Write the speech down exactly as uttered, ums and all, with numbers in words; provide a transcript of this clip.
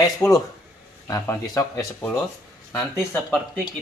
E sepuluh. Nah, kunci sok E sepuluh. Nanti seperti